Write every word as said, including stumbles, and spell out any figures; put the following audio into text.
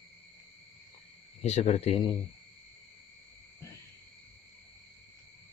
Ini seperti ini.